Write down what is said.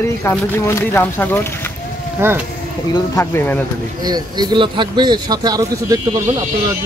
কান্তজি মন্দির, রামসাগর, হ্যাঁ, এগুলো তো থাকবে ম্যান্ডেটরি। এগুলো থাকবে। এর সাথে আরো কিছু দেখতে পারবেন আপনারা।